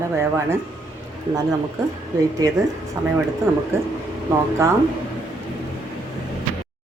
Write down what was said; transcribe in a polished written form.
വേവാണ്. എന്നാലും നമുക്ക് വെയിറ്റ് ചെയ്ത് സമയമെടുത്ത് നമുക്ക് നോക്കാം.